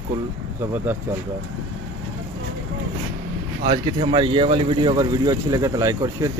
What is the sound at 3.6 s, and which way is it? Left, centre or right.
Speech, right.